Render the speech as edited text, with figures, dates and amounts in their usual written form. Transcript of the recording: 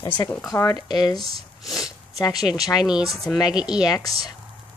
My second card is, it's actually in Chinese, it's a Mega EX.